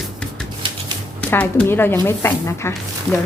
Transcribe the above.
ชายตรงนี้เรายังไม่แต่งนะคะ เดี๋ยว